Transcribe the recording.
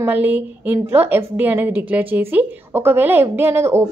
మళ్ళీ ఇంట్లో ఎఫ్డి అనేది డిక్లేర్ చేసి, ఒకవేళ ఎఫ్డి అనేది